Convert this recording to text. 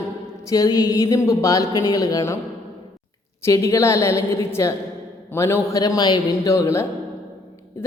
ചെറിയ ഇരുമ്പ് ബാൽക്കണികൾ കാണാം. ചെടികളാൽ അലങ്കരിച്ച മനോഹരമായ വിൻഡോകൾ.